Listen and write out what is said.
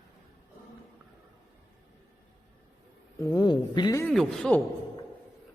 오, 밀리는 게 없어.